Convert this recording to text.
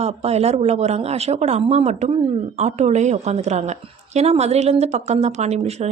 அப்பா எல்லோரும் உள்ளே போகிறாங்க. அசோக்கோட அம்மா மட்டும் ஆட்டோலேயே உட்காந்துக்கிறாங்க. ஏன்னா மதுரையிலேருந்து பக்கம்தான் பாண்டிமுனீஸ்வரர்.